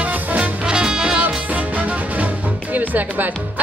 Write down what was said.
Give it a second bite.